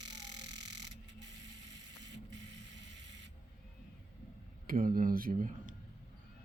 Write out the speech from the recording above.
Gördüğünüz gibi.